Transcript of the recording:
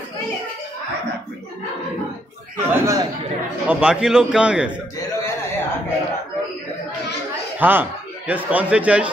और बाकी लोग कहाँ गए सब? हाँ, यस, कौन से चर्च?